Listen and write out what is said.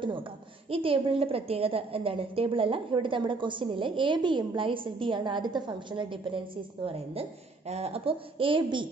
നോക്കാം. ഈ ടേബിളിന്റെ പ്രത്യേകത എന്താണ്? ടേബിളല്ല, ഇവിടെ നമ്മുടെ ക്വസ്റ്റ്യനിൽ AB implies D ആണ് ആദ്യത്തെ ഫങ്ഷണൽ ഡിപ്പെൻഡൻസീസ് എന്ന് പറയുന്നത്. അപ്പോൾ AB.